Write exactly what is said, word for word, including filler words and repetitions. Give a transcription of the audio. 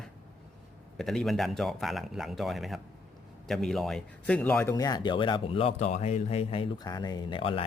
แบตเตอรี่มันดันจอฝาหลังหลังจอเห็นไหมครับ จะมีรอย ซึ่งรอยตรงเนี้ยเดี๋ยวเวลาผมลอกจอให้ให้ให้ลูกค้าในในออนไลน์